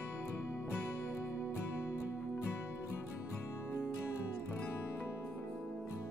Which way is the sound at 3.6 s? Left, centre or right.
Left.